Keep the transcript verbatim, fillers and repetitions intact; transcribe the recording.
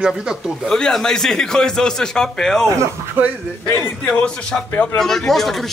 Minha vida toda. Ô, viado, mas ele coisou seu chapéu. Não coisei. Ele enterrou seu chapéu, pelo amor de Deus. Eu nem gosto daquele.